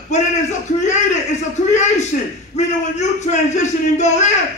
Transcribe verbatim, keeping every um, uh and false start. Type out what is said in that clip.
But it is a created, it's a creation. Meaning when you transition and go there,